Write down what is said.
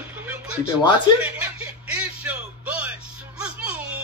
You been watching? It's your boy, Smooth.